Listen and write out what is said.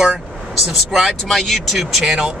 Subscribe to my YouTube channel.